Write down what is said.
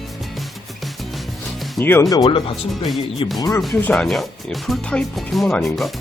이게 근데 원래 받침대 이게 물 표시 아니야? 이게 풀타입 포켓몬 아닌가?